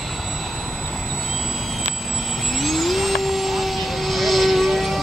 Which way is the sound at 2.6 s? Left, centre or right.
Centre.